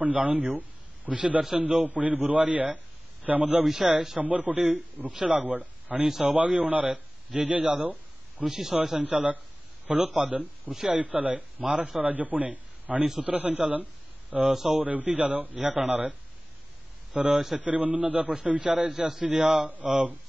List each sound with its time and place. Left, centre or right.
0.0 s speech: right
1.1 s a man's voice: right
1.6 s a man's voice: right
3.6 s a man's voice: centre
4.2 s a man's voice: right
8.7 s a man's voice: right
9.0 s a man's voice: right
14.3 s a man's voice: centre
14.7 s a man's voice: right